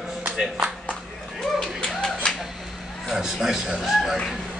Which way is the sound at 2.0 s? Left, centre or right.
Centre.